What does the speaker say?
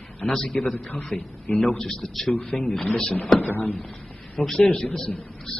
And as he gave her the coffee, he noticed the two fingers missing off the hand. No, seriously, listen.